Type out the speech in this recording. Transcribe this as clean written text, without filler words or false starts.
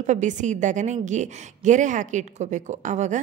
ಸ್ವಲ್ಪ ಬಿಸಿ ಇದ್ದಾಗನೇ ಗೆರೆ ಹಾಕಿ ಇಟ್ಕೋಬೇಕು. ಆವಾಗ.